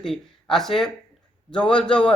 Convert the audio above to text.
असे जवळजवळ.